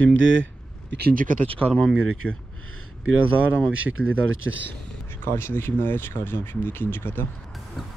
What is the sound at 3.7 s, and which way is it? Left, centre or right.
Speech, right.